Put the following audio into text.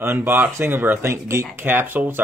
Unboxing of our ThinkGeek capsules.